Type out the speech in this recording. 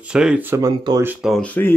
17 on siinä.